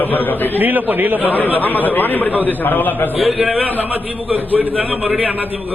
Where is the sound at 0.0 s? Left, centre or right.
Left.